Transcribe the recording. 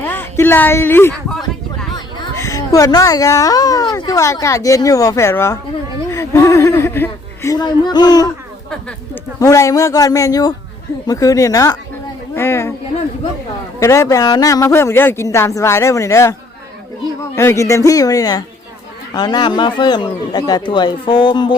กินหลายอีหลี ขวดน้อยกะ คือว่าอากาศเย็นอยู่บ่แฝดบ่ หมู่ไล่เมือก่อน หมู่ไล่เมือก่อนแม่นอยู่ เมื่อคืนนี่เนาะ เออ ก็เลยไปเอาน้ำมาเพิ่มอีกเด้อ กินตามสบายเด้อมื้อนี้เด้อ เออ กินเต็มที่มื้อนี้นะ เอาน้ำมาเพิ่ม แล้วก็ถ้วยโฟม